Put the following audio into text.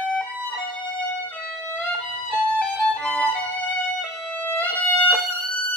(no speech)